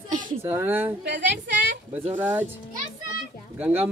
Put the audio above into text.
Sarana. Present sir. Basavaraj. Gangamma.